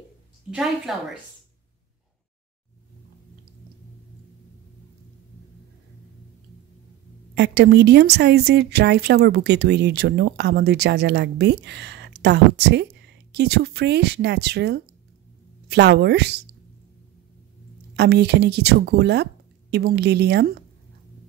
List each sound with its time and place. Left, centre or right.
0.5 s a woman's voice: centre
7.3 s speech: right
17.9 s speech: right